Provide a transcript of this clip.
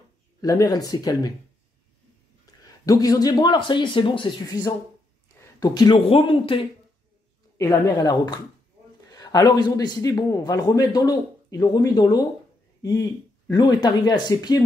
La mer, elle s'est calmée. Donc ils ont dit, bon alors ça y est, c'est bon, c'est suffisant. Donc ils l'ont remonté et la mer, elle a repris. Alors ils ont décidé, bon, on va le remettre dans l'eau. Ils l'ont remis dans l'eau, l'eau est arrivée à ses pieds.